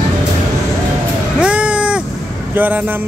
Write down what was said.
Nah, juara 6.